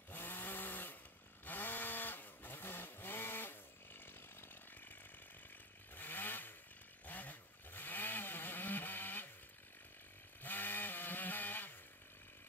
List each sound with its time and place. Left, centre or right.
0.1 s chainsaw: left
5.9 s chainsaw: left
7.1 s vehicle: left
10.4 s chainsaw: left